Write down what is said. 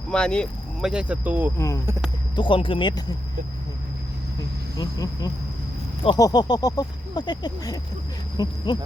มานี้ไม่ใช่ศัตรู ทุกคนคือมิตร โอ้โห